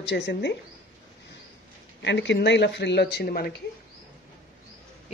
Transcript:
వచ్చేసింది. అండ్ కింద ఇలా ఫ్రిల్ వచ్చింది మనకి.